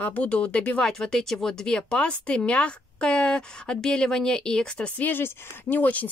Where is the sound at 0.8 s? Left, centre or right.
Centre.